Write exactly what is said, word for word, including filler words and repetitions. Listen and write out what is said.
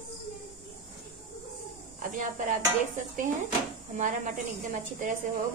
अब यहाँ पर आप देख सकते हैं हमारा मटन एकदम अच्छी तरह से हो।